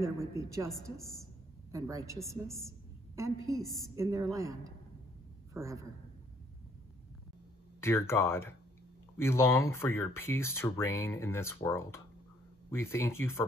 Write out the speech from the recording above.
There would be justice and righteousness and peace in their land forever. Dear God, we long for your peace to reign in this world. We thank you for